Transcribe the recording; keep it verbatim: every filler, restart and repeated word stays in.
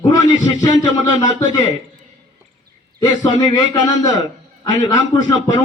गुरु आणि शिष्यांच्या मधलं नातं जे आहे, ते स्वामी विवेकानंद आणि रामकृष्ण परम.